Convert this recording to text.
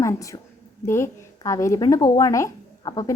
തീരുമാനിച്ചു. ദേ കാവേരി പെണ്ണ് പോവാണേ, അപ്പോൾ പിന്നെ.